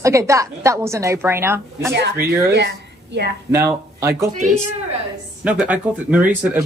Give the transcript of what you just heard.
Okay, that was a no-brainer. This is €3? Yeah. Now, I got this. €3. No, but I got it. Marie said